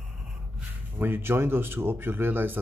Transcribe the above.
When you join those two up, you'll realize that